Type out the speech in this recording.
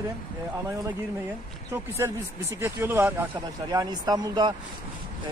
Ana yola girmeyin. Çok güzel bir bisiklet yolu var arkadaşlar. Yani İstanbul'da.